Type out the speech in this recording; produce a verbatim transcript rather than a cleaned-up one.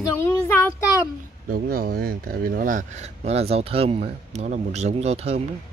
Giống rau thơm. Đúng rồi, tại vì nó là nó là rau thơm mà, nó là một giống rau thơm đó.